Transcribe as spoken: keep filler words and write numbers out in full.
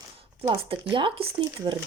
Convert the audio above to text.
Пластик якісний, твердий.